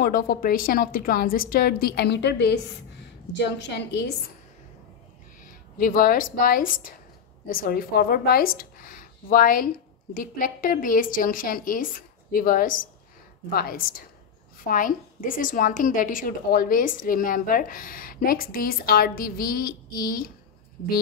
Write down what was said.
Mode of operation of the transistor, the emitter base junction is reverse biased, sorry, forward biased, while the collector base junction is reverse biased. Fine, this is one thing that you should always remember. Next, these are the VEB.